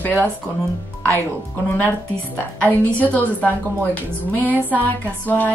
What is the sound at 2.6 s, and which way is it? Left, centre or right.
A woman's voice, left.